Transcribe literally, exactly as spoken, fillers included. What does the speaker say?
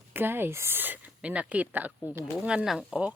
Guys, may nakita akong bunga ng okra.